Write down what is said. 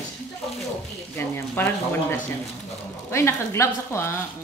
Ganyan. Parang gumanda siya, no? Uy, naka-gloves ako, ah.